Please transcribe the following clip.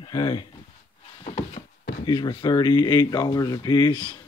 Hey, these were $38 a piece.